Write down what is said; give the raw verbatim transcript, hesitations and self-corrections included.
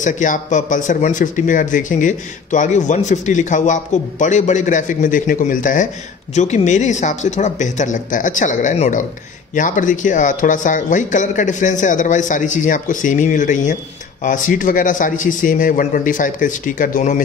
जैसा कि आप पल्सर एक सौ पचास में अगर देखेंगे तो आगे एक सौ पचास लिखा हुआ आपको बड़े बड़े ग्राफिक में देखने को मिलता है, जो कि मेरे हिसाब से थोड़ा बेहतर लगता है, अच्छा लग रहा है नो डाउट। यहाँ पर देखिए थोड़ा सा वही कलर का डिफरेंस है, अदरवाइज सारी चीज़ें आपको सेम ही मिल रही हैं। सीट वगैरह सारी चीज़ सेम है, एक सौ पच्चीस का स्टिकर दोनों में।